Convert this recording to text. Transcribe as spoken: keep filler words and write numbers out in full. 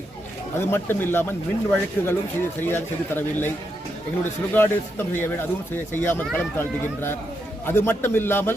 அது மட்டும் இல்லாமல் மின் வழக்குகளும் செய்து சரியாக செய்து தரவில்லை. எங்களுடைய சுடுகாடு சுத்தம் செய்ய வேண்டும், அதுவும் செய்ய- செய்யாமல் காலம் தாழ்த்துகின்றார். அது மட்டும் இல்லாமல்.